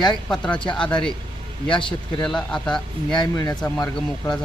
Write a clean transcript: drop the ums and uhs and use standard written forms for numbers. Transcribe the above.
या पत्राच्या आधारे या शेतकऱ्याला आता न्याय मिळण्याचा मार्ग मोकळा झाला.